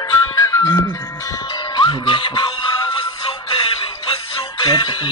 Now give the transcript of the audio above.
हो गया। अब।